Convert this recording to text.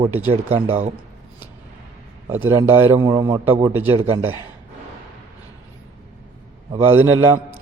പൊട്ടിച്ചെടുക്കാനുണ്ടാവും. 1-2000 മുട്ട പൊട്ടിച്ചെടുക്കണ്ടേ. അപ്പോൾ അതിനെല്ലാം.